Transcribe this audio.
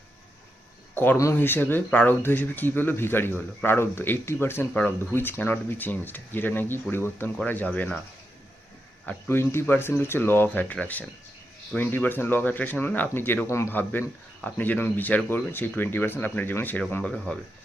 কর্ম হিসেবে, প্রারব্ধ হিসেবে কী পেলো? ভিখারি হলো। প্রারব্ধ 80% প্রারব্ধ, which cannot be changed, যেটা নাকি পরিবর্তন করা যাবে না। আর 20% হচ্ছে law of attraction. 20% law of attraction মানে আপনি যেরকম ভাববেন, আপনি যেরকম বিচার করবেন, সেই 20% আপনার জীবনে সেরকমভাবে হবে।